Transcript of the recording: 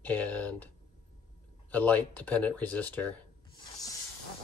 and a light dependent resistor.